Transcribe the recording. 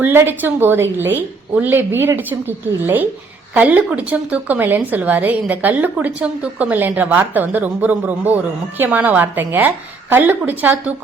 உள்ளடிச்சும் போதை இல்லை, உள்ளே பீரடிச்சும் கிக்கு இல்லை, கல்லு குடிச்சும் தூக்கம் இல்லைன்னு சொல்லுவாரு. இந்த கல்லு குடிச்சும் தூக்கம் இல்லைன்ற வார்த்தை வந்து ரொம்ப ரொம்ப ரொம்ப ஒரு முக்கியமான வார்த்தைங்க. கல்லு குடிச்சா தூக்கம்.